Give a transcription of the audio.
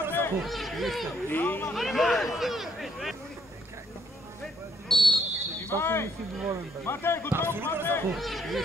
Точно не си доволен, бе. Мате, готов, мате!